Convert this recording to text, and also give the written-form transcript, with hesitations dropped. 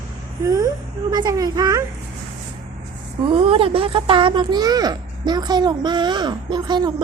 หือมาจากไหนคะ โอ้แต่แม่ก็ตามหรอกเนี่ย แมวใครหลงมา แมวใครหลง